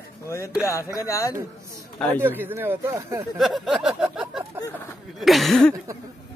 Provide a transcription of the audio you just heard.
हो, यति हाँसेको नि आयो नि। अडियो खिच्ने हो त।